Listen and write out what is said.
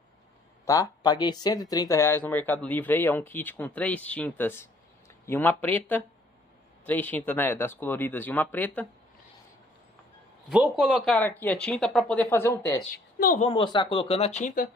Tá? Paguei R$ 130 no Mercado Livre aí, é um kit com três tintas e uma preta. Três tintas, né, das coloridas e uma preta. Vou colocar aqui a tinta para poder fazer um teste. Não vou mostrar colocando a tinta.